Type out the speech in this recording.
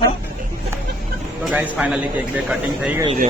તો guys, finally cake બે cutting થઈ ગઈ છે.